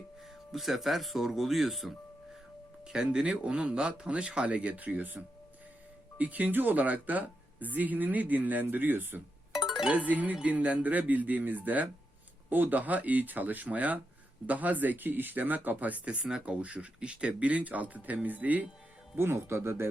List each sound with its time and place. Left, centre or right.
0.5 s speech: centre
2.8 s speech: right
9.5 s music: centre
9.9 s speech: right
16.2 s speech: right
19.1 s speech: right